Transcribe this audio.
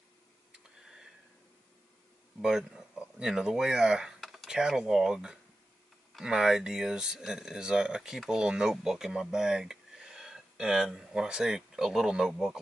But, you know, the way I catalog my ideas is I keep a little notebook in my bag. And when I say a little notebook,